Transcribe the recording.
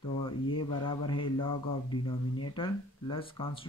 तो ये बराबर है log of denominator plus constant।